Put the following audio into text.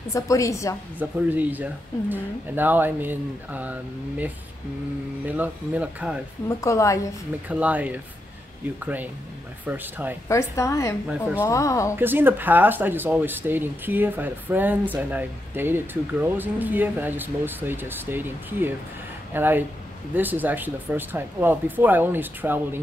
Запоріжжя. Zaporizhzhia. And now I'm in Mykolaiv. Mykolaiv. Mykolaiv, Ukraine. My first time. First time. My first time. Because in the past, I just always stayed in Kiev. I had friends, and I dated two girls in Kiev, and I just mostly just stayed in Kiev. And this is actually the first time. Well, before I only traveled in